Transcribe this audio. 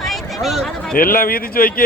എല്ലാം വീതിച്ച് വയ്ക്ക്.